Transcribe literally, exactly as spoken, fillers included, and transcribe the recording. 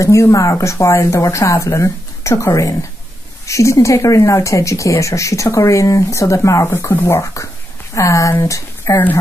Knew Margaret while they were travelling took her in. She didn't take her in now to educate her. She took her in so that Margaret could work and earn her.